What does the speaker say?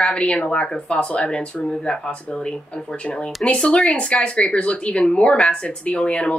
Gravity and the lack of fossil evidence removed that possibility, unfortunately. And these Silurian skyscrapers looked even more massive to the only animal